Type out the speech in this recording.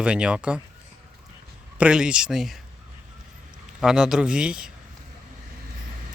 Свиняка приличний. А на другій.